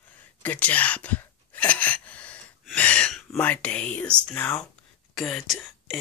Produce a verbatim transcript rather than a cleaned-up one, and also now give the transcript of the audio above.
Good job. Man, my day is now good.